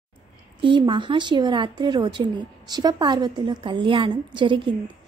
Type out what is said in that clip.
ఈ మహాశివరాత్రి రోజునే శివపార్వతుల కళ్యాణం జరిగింది.